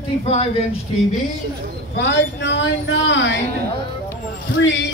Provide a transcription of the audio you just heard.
55-inch TV, 599 3.